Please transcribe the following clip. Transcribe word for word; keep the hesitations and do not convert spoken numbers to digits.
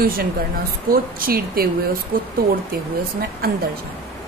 करना, उसको चीरते हुए, उसको तोड़ते हुए उसमें अंदर जाना।